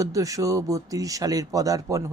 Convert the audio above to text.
1432 সালের পদার্পণ।